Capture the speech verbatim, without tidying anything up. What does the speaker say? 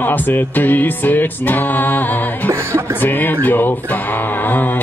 I said three, six, nine. Damn, you're fine.